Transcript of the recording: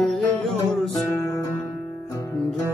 Biliyorsun.